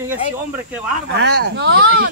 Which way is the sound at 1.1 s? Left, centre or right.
Right.